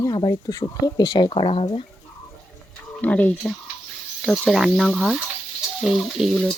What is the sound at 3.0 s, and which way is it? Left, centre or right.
Speech, left.